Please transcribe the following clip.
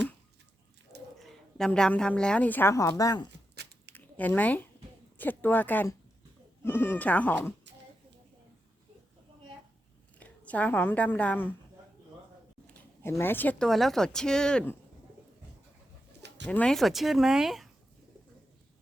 ดำๆทำแล้วนี่ชาหอมบ้าง เห็นไหม เช็ดตัวกัน ชาหอม ชาหอมดำดำเห็นไหมเช็ดตัวแล้วสดชื่น เห็นไหมสดชื่นไหม